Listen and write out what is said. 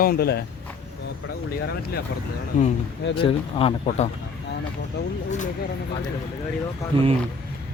ഉണ്ടല്ലേ? ഉള്ളി കയറാൻ പറ്റില്ല, പുറത്തുനിന്ന്. ശരി, ആനക്കോട്ട. ആനക്കോട്ട ഉള്ളിലേക്ക് കയറാൻ. കയറി നോക്കാം.